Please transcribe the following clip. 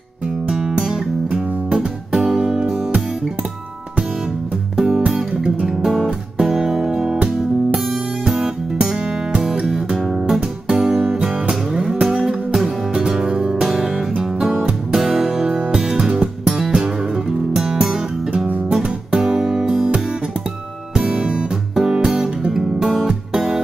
(no speech)